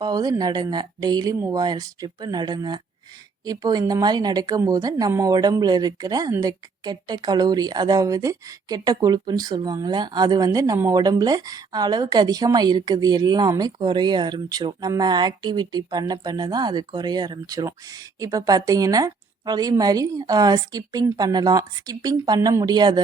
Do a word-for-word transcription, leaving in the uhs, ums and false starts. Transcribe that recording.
ஸ்டெப்பாவது நடங்க. டெய்லி மூவாயிரம் ஸ்டெப்பு நடங்க. இப்போது இந்த மாதிரி நடக்கும்போது நம்ம உடம்புல இருக்கிற அந்த கெட்ட கலோரி, அதாவது கெட்ட கொழுப்புன்னு சொல்லுவாங்கள்ல, அது வந்து நம்ம உடம்புல அளவுக்கு அதிகமாக இருக்குது எல்லாமே குறைய ஆரம்பிச்சிடும். நம்ம ஆக்டிவிட்டி பண்ண பண்ண தான் அது குறைய ஆரம்பிச்சிடும். இப்போ பார்த்தீங்கன்னா அதே மாதிரி ஸ்கிப்பிங் பண்ணலாம். ஸ்கிப்பிங் பண்ண முடியாத.